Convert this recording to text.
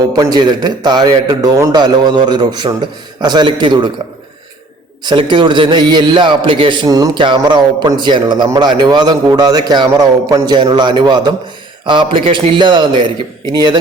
Open ചെയ്തിട്ട് താഴെയായിട്ട് don't hello എന്ന് പറഞ്ഞൊരു ഓപ്ഷൻ ഉണ്ട്. ആ സെലക്ട് ചെയ്ത് കൊടുക്കുക. സെലക്ട് ചെയ്ത് കൊടുത്തു കഴിഞ്ഞാൽ ഈ എല്ലാ ആപ്ലിക്കേഷനും ക്യാമറ ഓപ്പൺ ചെയ്യാനുള്ള, നമ്മുടെ അനുവാദം കൂടാതെ ക്യാമറ ഓപ്പൺ ചെയ്യാനുള്ള അനുവാദം ആ ആപ്ലിക്കേഷൻ ഇല്ലാതാകുന്നതായിരിക്കും. ഇനി ഏതെങ്കിലും